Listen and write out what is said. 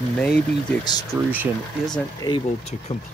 Maybe the extrusion isn't able to